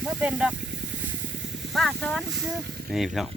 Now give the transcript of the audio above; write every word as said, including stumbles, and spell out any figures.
บ่เป็นดอก ป้าซ้อนคือ นี่พี่น้อง